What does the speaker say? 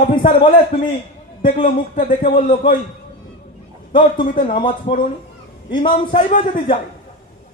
Officer বলে, তুমি দেখলো মুখটা দেখে বললো, কই তোর তুমি তো নামাজ পড়োনি। ইমাম সাহেবও যদি যায়।